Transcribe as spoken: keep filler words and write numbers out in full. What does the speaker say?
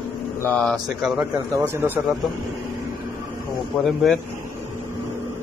La secadora que estaba haciendo hace rato. Como pueden ver.